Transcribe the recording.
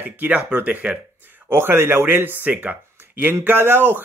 Que quieras proteger. Hoja de laurel seca. Y en cada hoja